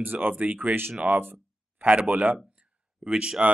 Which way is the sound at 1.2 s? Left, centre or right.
Right.